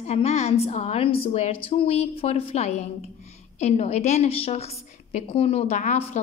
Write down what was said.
A man's arms were too weak for flying، إنه إيدين الشخص بيكونوا ضعاف.